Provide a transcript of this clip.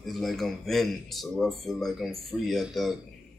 It's like I'm venting, so I feel like I'm free after I